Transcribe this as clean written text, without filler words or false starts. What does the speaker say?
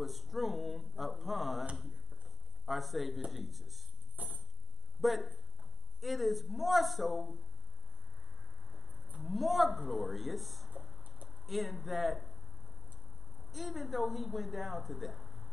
Was strewn upon our Savior Jesus. But it is more so, more glorious in that even though he went down to that,